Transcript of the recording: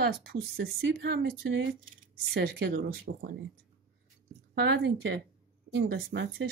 از پوست سیب هم می‌تونید سرکه درست بکنید. فقط اینکه این قسمتش.